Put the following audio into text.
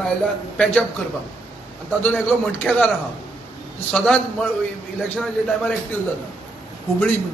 आयल्या पॅचअप करपाक आनी तातूंत एकलो मटकेकार आहा, सदांच इलेक्शनाच्या टायमार एक्टीव जाता हुबळी.